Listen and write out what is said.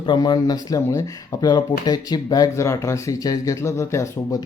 प्रमाण नसल्यामुळे आपल्याला पोटॅशची बॅग जर 1846 घेतलं तर त्यासोबत.